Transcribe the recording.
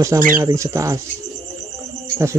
Kasama natin sa taas. Tapos.